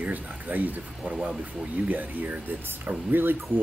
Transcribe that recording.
Years now, because I used it for quite a while before you got here. That's a really cool